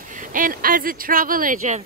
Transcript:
And as a travel agent,